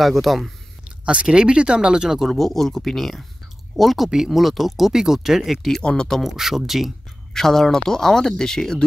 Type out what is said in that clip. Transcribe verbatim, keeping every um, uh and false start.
স্বাগতম। আজকের এই ভিডিওতে আমরা আলোচনা করব ওলকপি নিয়ে। ওলকপি মূলত কপি গোত্রের একটি অন্যতম সবজি। সাধারণত আমাদের দেশে।